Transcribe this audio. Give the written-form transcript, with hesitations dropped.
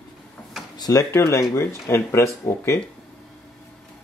Select your language and press OK.